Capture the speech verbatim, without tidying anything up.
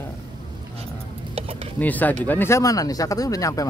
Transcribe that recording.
Nisa juga. Nisa mana? Nisa katanya udah nyampe.